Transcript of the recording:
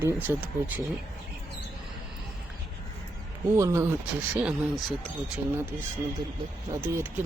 செத்து போச்சு. பூவெல்லாம் வச்சுச்சு, ஆனால் செத்து போச்சு. என்ன ரீசன் தெரியல. அது வரைக்கும்.